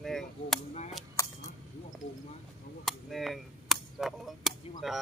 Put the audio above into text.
1 1 2 3.